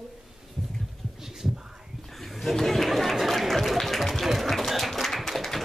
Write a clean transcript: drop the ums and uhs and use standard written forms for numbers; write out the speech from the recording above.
She's 5.